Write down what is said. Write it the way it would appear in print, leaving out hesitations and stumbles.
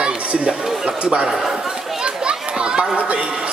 Ngày sinh nhật lần thứ ba này, ban quản trị.